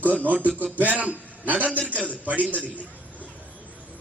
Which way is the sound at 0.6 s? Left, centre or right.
Right.